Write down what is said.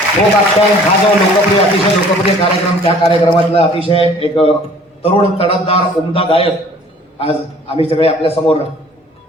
Folk आख्यान हा जो लोकप्रिय, अतिशय लोकप्रिय कार्यक्रम, त्या कार्यक्रमातला अतिशय एक तरुण, तडफदार, उमदा गायक आज आम्ही सगळे आपल्या समोर.